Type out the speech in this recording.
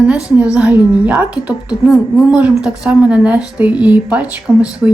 Нанесення взагалі ніяке, тобто, ну, ми можемо так само нанести і пальчиками своїми.